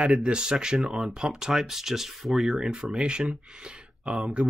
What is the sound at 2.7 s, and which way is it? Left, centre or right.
Speech, centre.